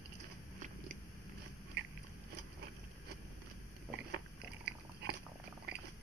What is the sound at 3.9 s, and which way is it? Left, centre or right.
Biting, right.